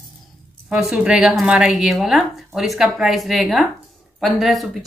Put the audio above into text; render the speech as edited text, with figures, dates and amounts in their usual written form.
First suit रहेगा हमारा ये वाला और इसका प्राइस रहेगा 1500।